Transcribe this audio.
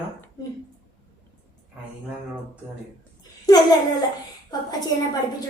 ഉം. നിങ്ങൾ ഞങ്ങളെ ഒത്തു കളി. അല്ല അല്ല അല്ല, പപ്പാച്ചി എന്നെ പഠിപ്പിച്ചു.